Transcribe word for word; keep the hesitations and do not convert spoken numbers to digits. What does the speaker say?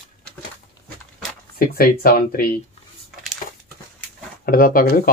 Six eight seven three. அடுத்ததாக பார்க்குறது.